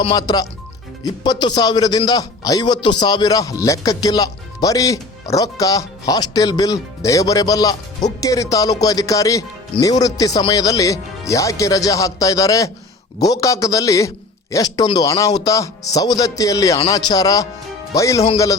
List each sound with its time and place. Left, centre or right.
0.0 s speech: centre